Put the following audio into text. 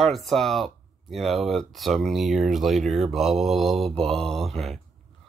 Starts out, you know, so many years later, blah, blah, blah, blah, blah, right?